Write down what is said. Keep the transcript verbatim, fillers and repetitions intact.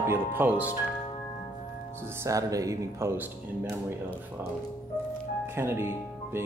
Of the Post. This is a Saturday Evening Post in memory of uh, Kennedy being.